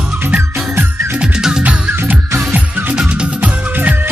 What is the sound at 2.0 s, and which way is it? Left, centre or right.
Music, right.